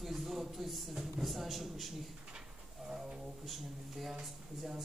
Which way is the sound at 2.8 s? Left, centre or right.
Right.